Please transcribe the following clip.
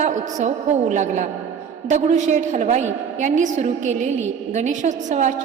उत्सव होऊ लागला. दगडूशेठ हलवाई यांनी सुरू केलेली गणेशोत्सवाची.